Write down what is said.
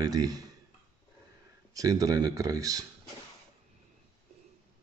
Die senterlyne kruis.